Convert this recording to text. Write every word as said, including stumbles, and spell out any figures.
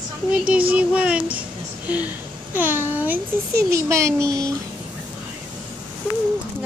What does she want? Oh, it's a silly bunny.